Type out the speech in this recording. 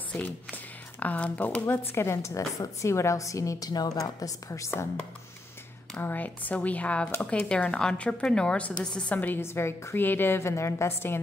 See. But let's get into this. Let's see what else you need to know about this person. All right, so we have, okay, they're an entrepreneur. So this is somebody who's very creative and they're investing in